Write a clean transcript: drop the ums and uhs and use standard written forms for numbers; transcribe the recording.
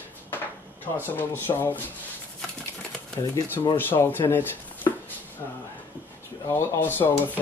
Toss a little salt. Gotta get some more salt in it. Also with